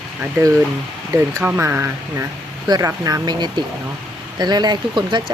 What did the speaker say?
เดินเดินเข้ามานะเพื่อรับน้ำ magnetic เนาะแต่แรกๆทุกคนก็จะ